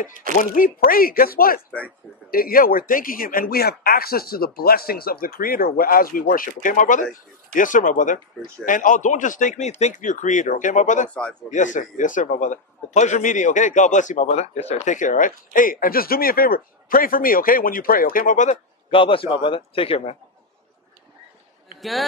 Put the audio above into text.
When we pray, guess what? Thank you. Yeah, we're thanking Him, and we have access to the blessings of the Creator as we worship. Okay, my brother? Thank you. Yes, sir, my brother. Appreciate it. And oh, don't just thank me, thank your Creator. Okay, my brother? Yes, sir. Yes, sir, my brother. A pleasure meeting you, okay? God bless you, my brother. Yes, sir. Take care, all right? Hey, and just do me a favor. Pray for me, okay, when you pray, okay, my brother? God bless you, my brother. Take care, man.